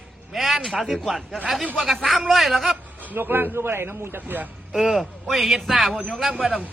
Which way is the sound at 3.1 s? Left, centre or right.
Right.